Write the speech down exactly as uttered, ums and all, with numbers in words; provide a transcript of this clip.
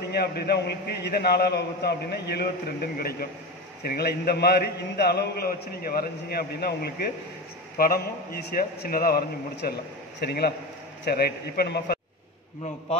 அப்படின்னா உங்களுக்கு இதை நாலால் வகுத்தோம் அப்படின்னா எழுபத்தி ரெண்டுன்னு கிடைக்கும். சரிங்களா? இந்த மாதிரி இந்த அளவுகளை வச்சு நீங்கள் வரைஞ்சிங்க அப்படின்னா உங்களுக்கு படமும் ஈஸியாக சின்னதாக வரைஞ்சி முடிச்சிடலாம். சரிங்களா? சரி, ரைட். இப்போ நம்ம நம்ம.